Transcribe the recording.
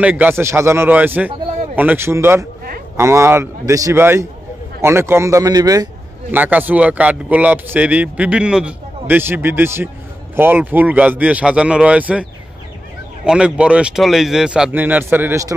অনেক গাছে সাজানো রয়েছে, অনেক সুন্দর। আমার দেশি ভাই অনেক কম দামে নিবে। নাকাসুয়া, কাঠগোলাপ, চেরি, বিভিন্ন দেশি বিদেশি ফল ফুল গাছ দিয়ে সাজানো রয়েছে। অনেক বড় স্টল, এই যে চাঁদনি নার্সারির স্টল।